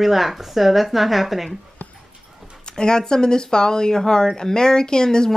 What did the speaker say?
Relax. So that's not happening. I got some of this Follow Your Heart American. This